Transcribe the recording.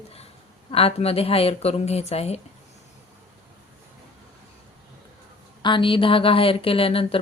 आतमध्ये हायर करून घ्यायचा आहे. आणि धागा हायर केल्यानंतर.